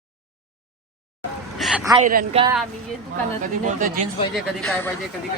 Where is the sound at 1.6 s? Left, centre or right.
Centre.